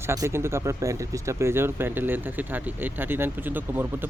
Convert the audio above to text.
সাথে কিন্তু আপনার প্যান্টের পিসটা পেয়ে যাবেন। প্যান্টের লেন্থ থাকছে 38-39 পর্যন্ত, কোমর পর্যন্ত।